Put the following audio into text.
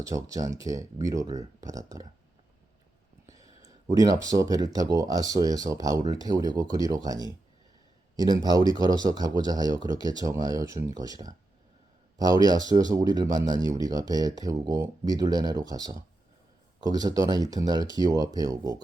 적지 않게 위로를 받았더라. 우린 앞서 배를 타고 앗소에서 바울을 태우려고 그리로 가니 이는 바울이 걸어서 가고자 하여 그렇게 정하여 준 것이라. 바울이 앗소에서 우리를 만나니 우리가 배에 태우고 미둘레네로 가서 거기서 떠나 이튿날 기오 앞에 오고.